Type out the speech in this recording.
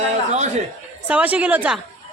125 किलोचा.